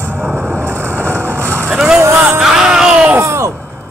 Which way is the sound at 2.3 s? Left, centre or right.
Centre.